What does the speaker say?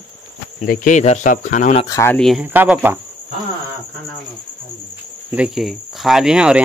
देखिए इधर सब खाना वाना खा लिए हैं। का पापा? हाँ, खाना वाना खा लिए। देखिए खा लिए हैं और।